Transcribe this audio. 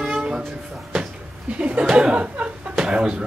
Not too fast. Oh, yeah. I always.